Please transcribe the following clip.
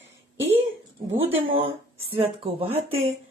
І будемо святкувати.